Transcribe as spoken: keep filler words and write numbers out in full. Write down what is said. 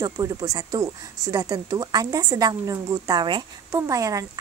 dua ribu dua puluh satu. Sudah tentu anda sedang menunggu tarikh pembayaran.